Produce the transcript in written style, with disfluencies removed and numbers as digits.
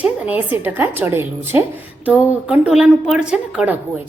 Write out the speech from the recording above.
અને 80% ચડેલું છે. તો કંટોલાનું પડ છે ને કડક હોય.